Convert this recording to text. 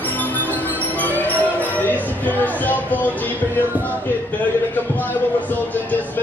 Please secure your cell phone deep in your pocket. Failure to comply will result in dismissal.